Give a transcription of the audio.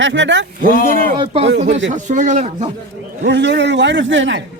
5700 টাকা লেখ, যা। রসুন ভাইরাস নাই।